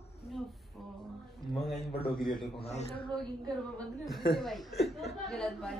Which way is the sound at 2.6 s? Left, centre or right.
Left.